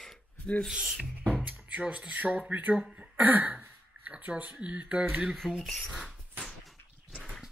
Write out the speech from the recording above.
Yes, just a short video. I just eat a little food.